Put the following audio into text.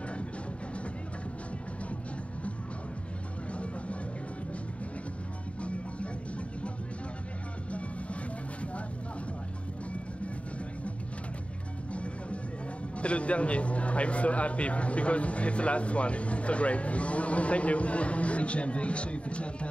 C'est le dernier. I'm so happy because it's the last one. So great. Thank you. HMV 2 for 10.